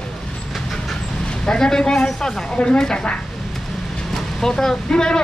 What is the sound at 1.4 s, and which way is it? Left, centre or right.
Speech, centre.